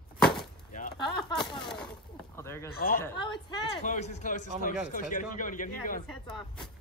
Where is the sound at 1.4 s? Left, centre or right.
Centre.